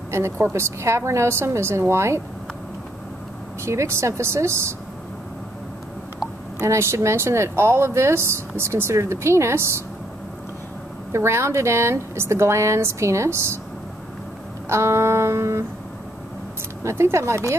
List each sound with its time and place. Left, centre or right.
0.1 s speech: right
3.6 s speech: right
6.6 s speech: right
11.1 s speech: right
14.7 s speech: right
16.8 s speech: right